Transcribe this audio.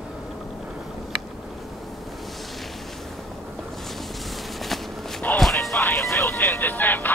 Born in fire, built in this empire.